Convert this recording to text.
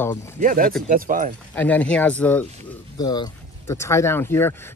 Yeah, that's fine. And then he has the tie down here.